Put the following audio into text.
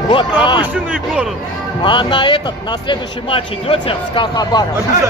Вот, Промышленный город. А на следующий матч идете в СКА Хабаровск? Обязательно.